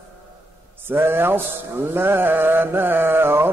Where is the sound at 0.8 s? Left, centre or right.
Right.